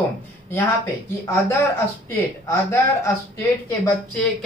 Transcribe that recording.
यहाँ पे कि अदर स्टेट के बच्चे।